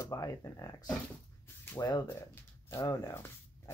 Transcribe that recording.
Leviathan Axe. Well then. Oh no.